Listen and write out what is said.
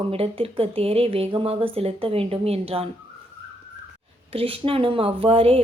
இடத்திற்கு தேரை வேகமாக செலுத்த வேண்டும் என்றான். கிருஷ்ணனும் அவ்வாறே.